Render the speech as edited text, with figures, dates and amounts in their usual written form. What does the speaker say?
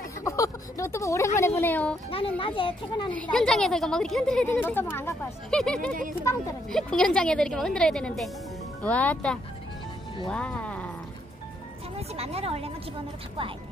로또봉 오랜만에 보네요. 나는 낮에 퇴근하는 길에 현장에서 이거 막 이렇게 흔들어야 되는데. 로또봉 안 갖고 왔어. 빗방울 떨어지네. 공연장에서 이렇게 막 흔들어야 되는데. 왔다. 와. 찬원 씨 만나러 오려면 기본으로 갖고 와야 돼.